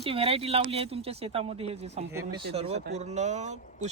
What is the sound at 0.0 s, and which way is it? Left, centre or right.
Speech, centre.